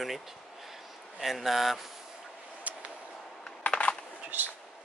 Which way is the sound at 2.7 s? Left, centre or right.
Right.